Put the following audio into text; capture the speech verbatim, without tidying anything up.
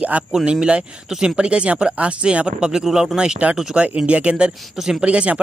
आपको नहीं मिला है। तो सिंपली गाइस यहाँ पर आज से यहाँ पर public roll out होना स्टार्ट हो चुका है इंडिया के अंदर। तो सिंपली गाइस यहाँ पर।